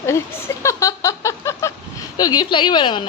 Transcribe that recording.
তোৰ গিফ্ট লাগিব তাৰমানে।